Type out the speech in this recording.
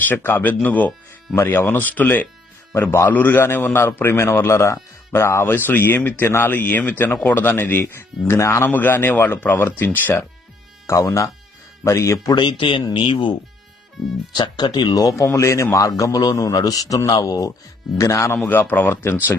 మేషక్, అబేద్నెగో మరి యవనస్తులే, మరి బాలురుగానే ఉన్నారు ప్రియమైన వర్లరా. మరి ఆ వయసులో ఏమి తినాలి ఏమి తినకూడదు అనేది జ్ఞానముగానే వాళ్ళు ప్రవర్తించారు. కావున మరి ఎప్పుడైతే నీవు చక్కటి లోపము లేని మార్గములో నువ్వు నడుస్తున్నావో జ్ఞానముగా ప్రవర్తించ.